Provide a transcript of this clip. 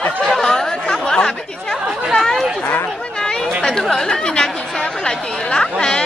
Trời ơi, sao bữa nào biết chị Xéo không ở đây, chị Xéo không có ngay. Tại tôi gửi lên chị nhà chị Xéo với lại chị Lát nè.